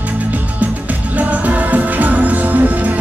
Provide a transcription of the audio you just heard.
Love comes quickly.